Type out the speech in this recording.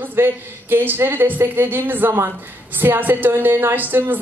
Ve gençleri desteklediğimiz zaman, siyasette önlerini açtığımız